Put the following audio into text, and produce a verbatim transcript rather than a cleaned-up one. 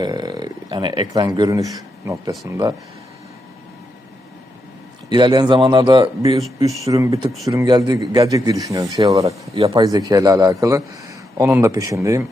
Yani ekran görünüş noktasında. İlerleyen zamanlarda bir üst, üst sürüm, bir tık sürüm geldi, gelecek diye düşünüyorum şey olarak, yapay zeka ile alakalı. Onun da peşindeyim.